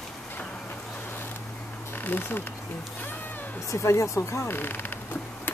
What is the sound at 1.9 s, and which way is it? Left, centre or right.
Speech, left.